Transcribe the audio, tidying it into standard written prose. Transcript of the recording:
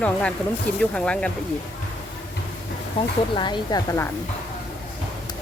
น้องร้านขนมจีนอยู่ข้างหลังกันไปอีก ของสดหลายจ้าตลาด